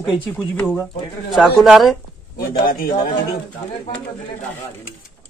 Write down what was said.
कैंची कुछ भी होगा। चाकू ला रे। ये दराती, दराती।